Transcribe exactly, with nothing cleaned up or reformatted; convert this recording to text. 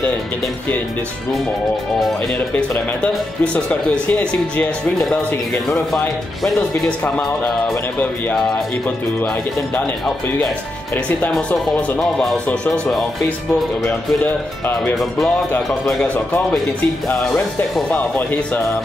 And get them here in this room or, or any other place for that matter. Do subscribe to us here at C V G S, ring the bell so you can get notified when those videos come out, uh, whenever we are able to uh, get them done and out for you guys. At the same time, also follow us on all of our socials. We're on Facebook, we're on Twitter, uh, we have a blog, uh, cosplay guys dot com, where you can see uh, Rem's deck profile for his uh,